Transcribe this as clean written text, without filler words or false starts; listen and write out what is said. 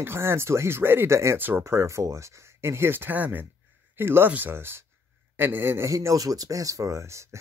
Inclines to it. He's ready to answer a prayer for us in his timing. He loves us, and he knows what's best for us.